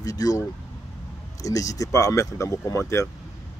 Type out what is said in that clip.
Vidéo et n'hésitez pas à mettre dans vos commentaires.